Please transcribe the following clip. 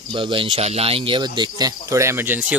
बाबा इंशाल्लाह आएंगे, बस देखते हैं, थोड़ा इमरजेंसी।